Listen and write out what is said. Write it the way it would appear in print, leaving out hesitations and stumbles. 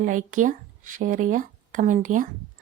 Like ചെയ്യുക, share ചെയ്യുക, comment ചെയ്യുക.